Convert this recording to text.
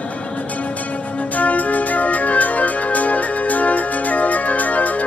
(no speech)